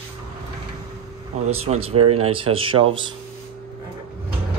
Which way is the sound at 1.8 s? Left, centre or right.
Centre.